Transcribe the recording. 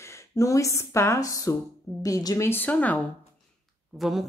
Num espaço bidimensional. Vamos